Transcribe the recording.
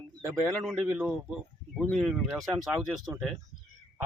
70 ఏళ్ళ నుండి వీళ్ళు భూమి వ్యవసాయం సాగు చేస్తుంటే.